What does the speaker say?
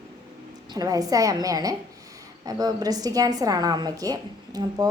വയസ്സായ അമ്മയാണ്. അപ്പോൾ ബ്രസ്റ്റ് ക്യാൻസറാണ് അമ്മയ്ക്ക്. അപ്പോൾ.